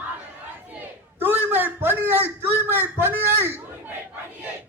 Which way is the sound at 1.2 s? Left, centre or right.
Right.